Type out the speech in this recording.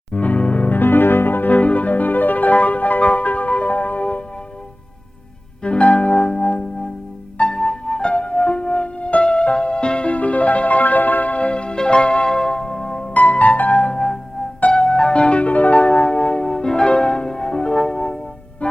(no speech)